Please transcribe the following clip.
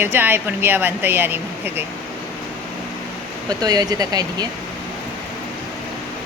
જો આ પણ વ્યાવાની તૈયારીમાં થઈ ગઈ, પણ તોય હજી તો કાઢીએ.